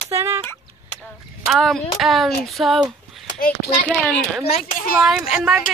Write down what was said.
Center. And so we can make slime in my